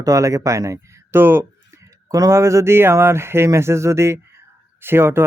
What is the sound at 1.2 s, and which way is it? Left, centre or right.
Speech, right.